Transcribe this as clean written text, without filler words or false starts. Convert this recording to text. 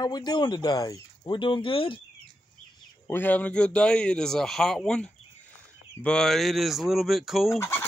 How are we doing today? We're doing good? We're having a good day. It is a hot one, but it is a little bit cool.